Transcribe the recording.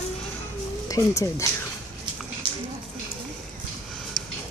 Painted.